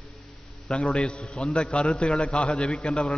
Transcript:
தங்களுடைய சொந்த கருத்துக்களுக்காக ஜெபிக்கின்றவர்கள்.